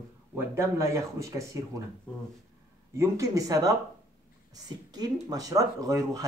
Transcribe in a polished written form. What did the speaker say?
والدم لا يخرج كثير هنا. يمكن بسبب سكين مشرط غير.